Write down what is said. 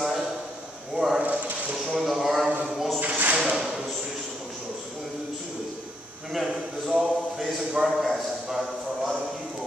Or controlling the arm, and once we stand up, we're going to switch the control. So we're going to do it two ways. Remember, there's all basic guard passes, but for a lot of people,